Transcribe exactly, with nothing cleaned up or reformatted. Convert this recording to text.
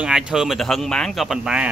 អាចធ្វើមួយទៅហឹងបានក៏ប៉ុន្តែ។